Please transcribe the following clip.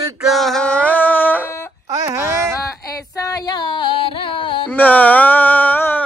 कहाँ ऐसा याराना। ना।